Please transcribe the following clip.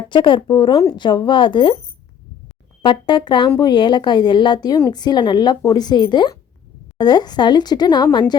பச்சை கற்பூரம், ஜவ்வாது, பட்டை, கிராம்பு, ஏலக்காய் இது எல்லாத்தையும் மிக்சியில் நல்லா பொடி செய்து அதை சலிச்சுட்டு நான் மஞ்சள்.